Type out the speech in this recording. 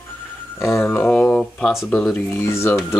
And all possibilities of the